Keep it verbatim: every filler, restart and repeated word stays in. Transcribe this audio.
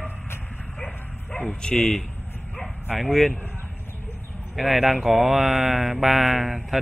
Củ Trì, Thái Nguyên. Cái này đang có ba thân.